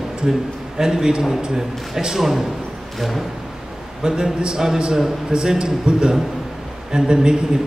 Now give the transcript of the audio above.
To elevating it to an extraordinary level. But then these artists are presenting Buddha and then making it.